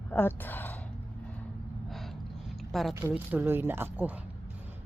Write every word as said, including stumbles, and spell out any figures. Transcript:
At para tuloy-tuloy na ako.